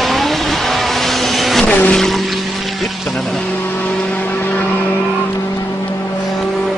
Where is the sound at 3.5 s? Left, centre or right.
Left.